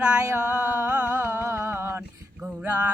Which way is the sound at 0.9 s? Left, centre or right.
Right.